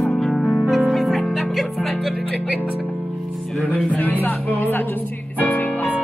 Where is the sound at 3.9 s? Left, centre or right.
Left.